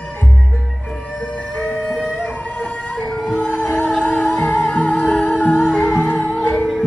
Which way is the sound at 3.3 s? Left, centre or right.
Left.